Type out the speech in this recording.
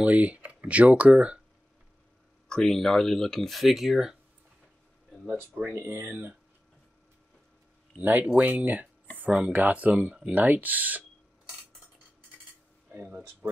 Joker, pretty gnarly looking figure. And let's bring in Nightwing from Gotham Knights. And let's bring